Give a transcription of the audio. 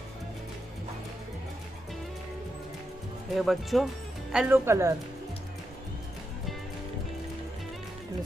ये बच्चों yellow colour.